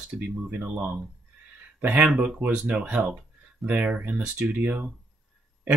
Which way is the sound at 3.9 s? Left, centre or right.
Right.